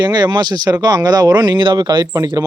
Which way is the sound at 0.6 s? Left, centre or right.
Right.